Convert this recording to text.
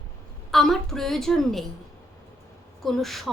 আমার প্রয়োজন নেই কোনো।